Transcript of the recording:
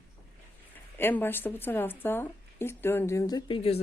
En başta bu tarafta ilk döndüğümde bir göz